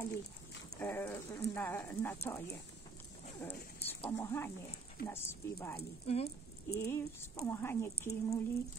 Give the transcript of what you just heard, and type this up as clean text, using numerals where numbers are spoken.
На тоє спомагання нас співали. І спомагання кинули.